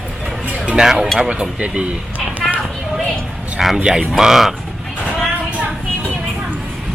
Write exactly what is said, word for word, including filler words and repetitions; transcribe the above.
ที่หน้าองค์พระปฐมเจดีย์ ชามใหญ่มาก